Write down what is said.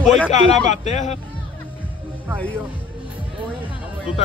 Boi encarava a terra. Aí, ó. Tu tá